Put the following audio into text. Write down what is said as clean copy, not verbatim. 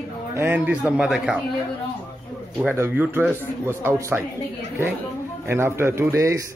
And this is the mother cow who had a uterus, was outside. Okay, and after 2 days,